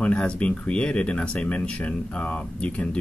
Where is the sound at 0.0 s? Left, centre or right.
Centre.